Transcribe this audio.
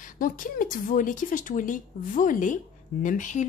Donc كلمة voler كيفاش تولي؟ Voler، نمحي.